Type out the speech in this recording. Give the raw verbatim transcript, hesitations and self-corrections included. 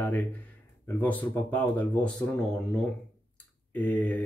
Dal vostro papà o dal vostro nonno e